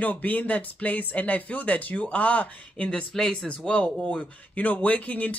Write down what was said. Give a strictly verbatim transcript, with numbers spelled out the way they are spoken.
Know, be in that place. And I feel that you are in this place as well, or, you know, working into.